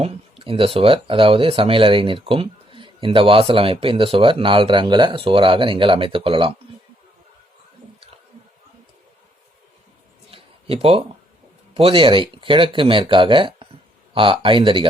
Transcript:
இந்த சுவர், அதாவது சமையலறை நிற்கும் இந்த வாசல் அமைப்பு, இந்த சுவர் 4.5 அங்குல சுவராக நீங்கள் அமைத்துக் கொள்ளலாம். இப்போ பூஜை அறை கிழக்கு மேற்காக 5 அடிகள்.